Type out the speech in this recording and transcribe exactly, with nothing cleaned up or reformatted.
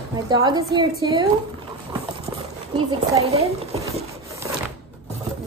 My dog is here too. He's excited.